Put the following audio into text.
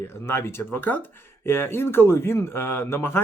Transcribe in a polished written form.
Навіть адвокат, інколи він намагається.